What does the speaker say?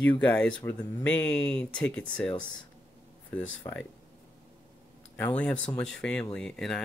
You guys were the main ticket sales for this fight. I only have so much family, and I